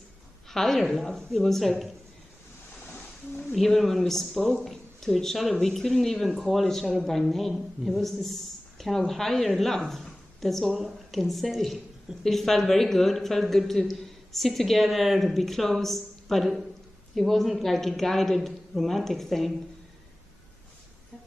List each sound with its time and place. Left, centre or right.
0.5 s speech: centre
2.9 s a sound: left
3.5 s speech: centre